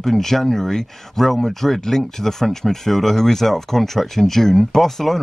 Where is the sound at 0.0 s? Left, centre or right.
Centre.